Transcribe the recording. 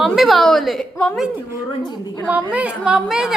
Mummy പാവല്ലേ? Mummy. പൂർവ്വം ചിന്തിക്കണം. മമ്മിയെ.